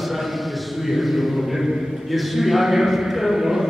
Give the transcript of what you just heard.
የእሱ የህዝብ መውደድ፣ የእሱ የሀገር ፍቅር።